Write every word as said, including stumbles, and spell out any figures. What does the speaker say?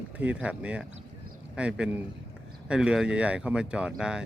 ที่แถบนี้ ให้เป็น ให้เรือใหญ่ ๆ เข้ามาจอดได้